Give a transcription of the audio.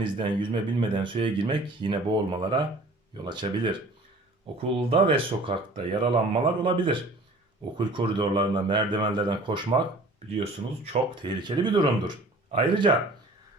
Denizden yüzme bilmeden suya girmek yine boğulmalara yol açabilir. Okulda ve sokakta yaralanmalar olabilir. Okul koridorlarında merdivenlerden koşmak biliyorsunuz çok tehlikeli bir durumdur. Ayrıca